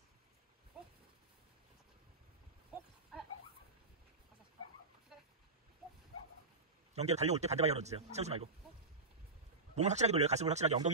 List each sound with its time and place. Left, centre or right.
7.0 s a man's voice: centre
9.8 s a man's voice: centre